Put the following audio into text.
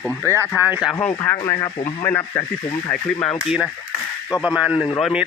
ผมระยะทางจากห้องพักนะครับ ผมไม่นับจากที่ผมถ่ายคลิปมาเมื่อกี้นะ ก็ประมาณ 100 เมตร.